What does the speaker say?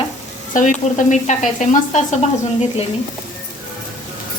चवीपुरतं मीठ टाकायचं आहे. मस्त असं भाजून घेतलं मी.